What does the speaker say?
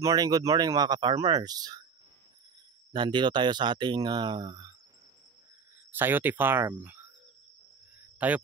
Good morning mga ka-farmers. Nandito tayo sa ating Sayote Farm. Tayo.